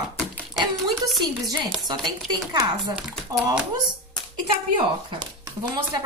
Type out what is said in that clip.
É muito simples, gente. Só tem que ter em casa ovos e tapioca. Eu vou mostrar pra